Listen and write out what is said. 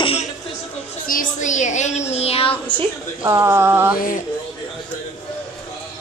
Seriously, you're editing me out? See? Yeah.